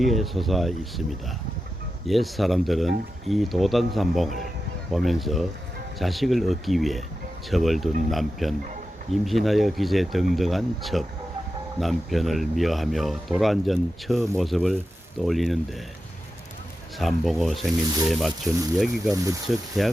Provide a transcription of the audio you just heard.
위에 솟아 있습니다. 옛 사람들은 이 도단삼봉을 보면서 자식을 얻기 위해 첩을 둔 남편, 임신하여 기세 등등한 첩, 남편을 미워하며 돌아앉은 처 모습을 떠올리는데 삼봉의 생김새에 맞춘 이야기가 무척.